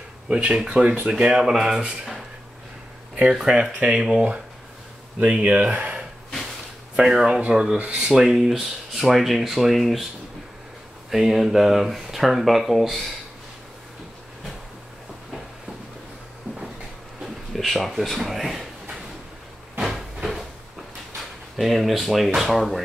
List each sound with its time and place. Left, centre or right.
0.3 s speech: right
1.4 s speech: centre
3.3 s speech: centre
5.2 s speech: right
7.0 s speech: centre
7.2 s speech: right
8.2 s speech: centre
11.1 s speech: centre
17.5 s speech: centre
19.8 s a sound: centre
21.5 s speech: centre